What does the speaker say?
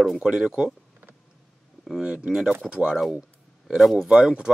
Onkolereko, ngenda kukutwalawo, era bw'ovaayo nkutwala.